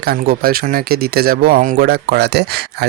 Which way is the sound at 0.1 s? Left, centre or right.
Right.